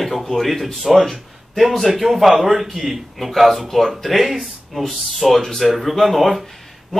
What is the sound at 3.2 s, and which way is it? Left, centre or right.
Speech, centre.